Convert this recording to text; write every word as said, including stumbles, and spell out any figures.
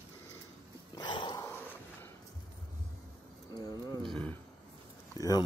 Yeah, man. Yeah. Yeah.